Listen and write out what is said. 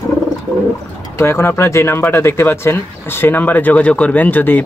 তো এখন আপনারা যে নাম্বারটা দেখতে পাচ্ছেন সেই নাম্বারে যোগাযোগ করবেন যদি।